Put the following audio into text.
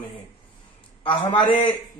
में है। हमारे।